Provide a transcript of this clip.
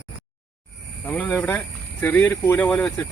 നമ്മളിവിടെ ചെറിയൊരു കൂന പോലെ വെച്ചിട്ട്.